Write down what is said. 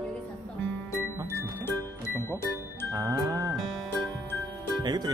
여기 샀어. 아, 진짜? 어떤 거? 아, 야, 이것도.